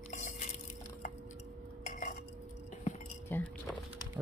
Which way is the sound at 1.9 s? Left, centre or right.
Left.